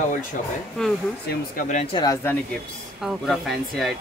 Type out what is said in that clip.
Old shop है, same उसका branch है राजधानी गिफ्ट्स, पूरा फैंसी।